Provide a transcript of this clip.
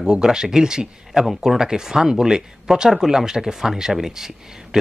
গোগ্রাসে গিলছি এবং কোনোটাকে ফান বলে প্রচার করলে আমরা সেটাকে ফান হিসাবে নিচ্ছি।